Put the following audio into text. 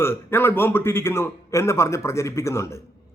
ഞങ്ങൾ ബോംബിട്ടിരിക്കുന്നു എന്ന് പറഞ്ഞ് പ്രചരിപ്പിക്കുന്നുണ്ട്.